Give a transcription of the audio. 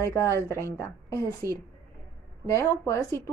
Década del 30. Es decir, debemos poder situar.